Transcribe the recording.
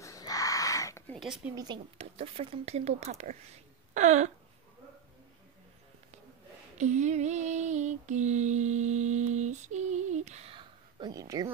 And it just made me think of Dr. Freaking Pimple Popper.